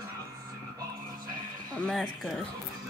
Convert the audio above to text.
I'm math, guys.